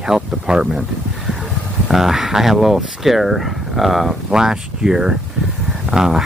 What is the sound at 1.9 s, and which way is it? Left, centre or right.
Speech, centre.